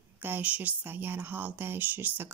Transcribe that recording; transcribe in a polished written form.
dəyişirsə, yəni hal dəyişirsə,